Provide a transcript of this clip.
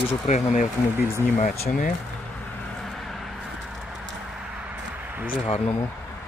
Свіжопригнаний автомобіль з Німеччини. В дуже гарному